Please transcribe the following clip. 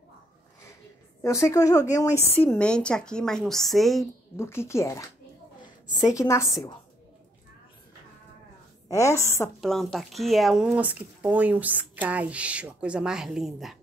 Eu sei que eu joguei uma semente aqui, mas não sei do que que era. Sei que nasceu. Essa planta aqui é umas que põe uns cachos, a coisa mais linda.